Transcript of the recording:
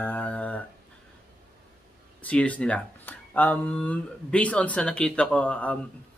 series nila. Based on sa nakita ko,